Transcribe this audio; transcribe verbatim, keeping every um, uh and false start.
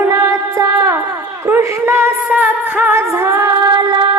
कृष्ण सखा झाला.